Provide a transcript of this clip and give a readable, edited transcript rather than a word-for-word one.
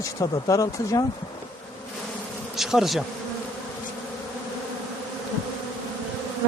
Çıtada daraltacağım. Çıkaracağım.